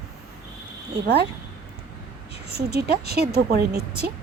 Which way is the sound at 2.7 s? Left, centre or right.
Right.